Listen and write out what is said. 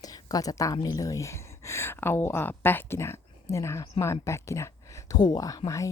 ก็จะตามนี้เลย เอา pähkinä เนี่ยนะคะ maan pähkinä ถั่วมาให้